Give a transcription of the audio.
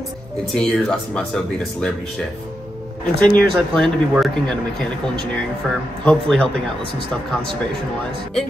In 10 years, I see myself being a celebrity chef. In 10 years, I plan to be working at a mechanical engineering firm, hopefully helping out with some stuff conservation-wise. In